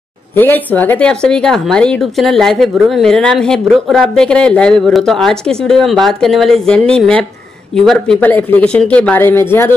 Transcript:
Hey guys, स्वागत है आप सभी का हमारे YouTube channel life है ब्रो में। मेरा नाम है ब्रो और आप देख रहे हैं लाइफ है ब्रो। तो आज के इस वीडियो में हम बात करने वाले Zenly map your people application के बारे में। जी हाँ।